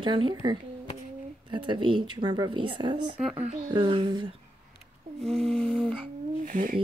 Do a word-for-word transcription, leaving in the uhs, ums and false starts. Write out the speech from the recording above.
Down here. That's a V. Do you remember what V says? Uh-uh. V. And the E.